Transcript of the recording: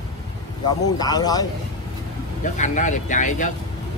Rồi mua tờ thôi. Chất anh đó đẹp trai chứ.